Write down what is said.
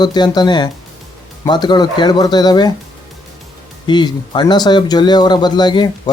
ಅಂತಲೇ ಮಾತುಗಳು ಕೇಳಿ ಬರ್ತಾ ಇದ್ದಾವೆ. ಈ ಅಣ್ಣಾ ಸಾಹೇಬ್ ಜೊಲ್ಲೆ ಅವರ ಬದಲಾಗಿ.